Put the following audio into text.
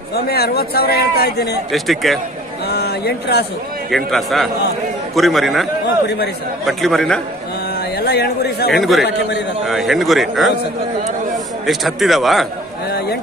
ಸ್ವಾಮಿ 60,000 ಹೇಳ್ತಾ ಇದ್ದೀನಿ. ಎಷ್ಟಕ್ಕೆ? 8 ರಾಸು. 8 ರಾಸ? ಕುರಿ ಮರಿನಾ? ಕುರಿ ಮರಿ ಸರ್. ಪಟ್ಲಿ ಮರಿನಾ? ಎಲ್ಲ ಹೆಣ್ಗುರಿ ಸರ್. ಹೆಣ್ಗುರಿ. ಹೆಣ್ಗುರಿ. ಎಷ್ಟು ಹತ್ತಿದಾವ? 8.